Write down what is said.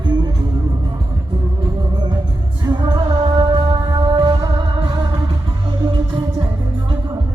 ตัวฉัน ดวงใจใจเป็นน้อยก็